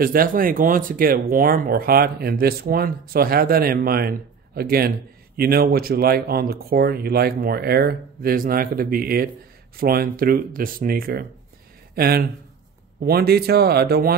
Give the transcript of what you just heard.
It's definitely going to get warm or hot in this one, so have that in mind. Again, you know what you like on the court, you like more air. This is not going to be it flowing through the sneaker. And one detail I don't want